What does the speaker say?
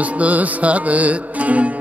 Dost adı.